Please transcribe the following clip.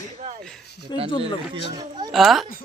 হ্যাঁ?